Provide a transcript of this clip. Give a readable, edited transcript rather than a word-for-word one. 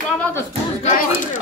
What about the schools, guys?